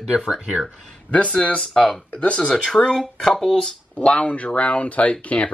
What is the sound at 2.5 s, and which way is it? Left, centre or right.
Speech, centre.